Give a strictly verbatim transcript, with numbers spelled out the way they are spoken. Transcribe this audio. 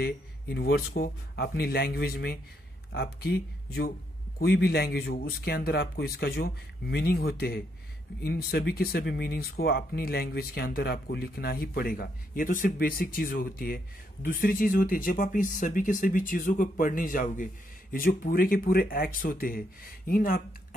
इन words को अपनी language में, आपकी जो कोई भी लैंग्वेज हो उसके अंदर आपको इसका जो मीनिंग होते हैं, इन सभी के सभी मीनिंग्स को अपनी लैंग्वेज के अंदर आपको लिखना ही पड़ेगा। ये तो सिर्फ बेसिक चीज होती है। दूसरी चीज होती है, जब आप इन सभी के सभी चीजों को पढ़ने जाओगे, ये जो पूरे के पूरे एक्ट्स होते हैं, इन आप।